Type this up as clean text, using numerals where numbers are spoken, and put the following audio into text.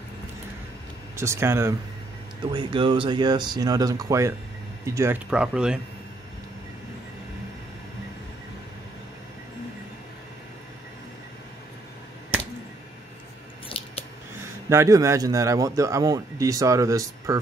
Just kind of the way it goes, I guess. You know, it doesn't quite eject properly. Now I do imagine that I won't desolder this